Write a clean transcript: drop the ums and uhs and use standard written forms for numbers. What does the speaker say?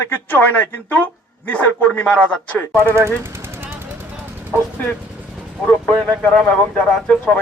কিচ্ছু হয় নাই, কিন্তু নিচের কর্মী মারা যাচ্ছে। রহিম উপস্থিত মুরব্বিয়ানে কেরাম এবং যারা আছেন সবাই।